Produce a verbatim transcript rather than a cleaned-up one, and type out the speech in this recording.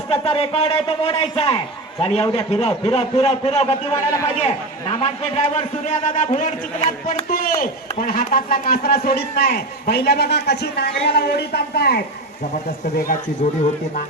त्याचा रेकॉर्ड आहे तो मोडायचा आहे. चल, येऊ द्या. फिरव, फिरव, फिरव, फिरव. गती वाढायला पाहिजे. नामांकित ड्रायव्हर सूर्यादादा भुवड चिखलात पडतोय, पण हातातला कासरा सोडित नाही. बैला बघा कशी नांगऱ्याला ओढीत आणतायत. जबरदस्त वेगाची जोडी होती. नांग.